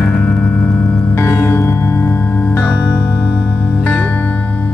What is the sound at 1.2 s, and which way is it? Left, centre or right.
Music, left.